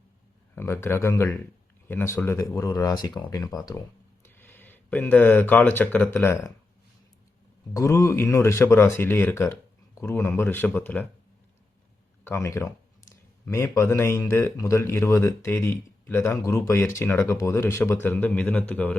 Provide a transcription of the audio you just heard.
நம்ம கிரகங்கள் என்ன சொல்லுது ஒரு ஒரு ராசிக்கும் அப்படின்னு பார்த்துருவோம். இப்போ இந்த காலச்சக்கரத்தில் குரு இன்னும் ரிஷப ராசியிலே இருக்கார். குரு நம்ம ரிஷபத்தில் காமிக்கிறோம். மே 15 முதல் 20 தேதியில் தான் குரு பயிற்சி நடக்க போகுது. ரிஷபத்திலிருந்து மிதுனத்துக்கு அவர்.